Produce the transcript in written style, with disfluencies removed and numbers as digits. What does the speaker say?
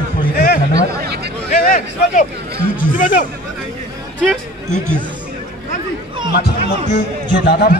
খেলোয়াড় ইজিস মাঠের মধ্যে যে দাদা।